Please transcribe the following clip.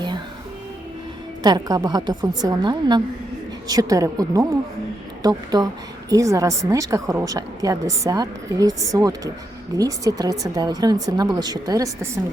Терка багатофункціональна, 4 в одному, тобто і зараз знижка хороша 50%, 239 гривень, ціна була 470.